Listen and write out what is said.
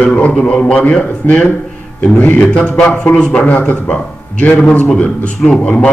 الأردن وألمانيا. اثنين، انه هي تتبع، follows معناها تتبع، Germans model، أسلوب ألمانيا.